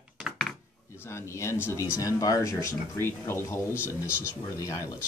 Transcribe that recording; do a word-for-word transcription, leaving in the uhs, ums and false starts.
Is on the ends of these end bars are some pre-drilled holes, and this is where the eyelets.